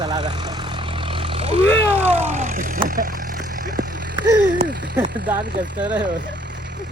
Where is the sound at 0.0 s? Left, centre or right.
Centre.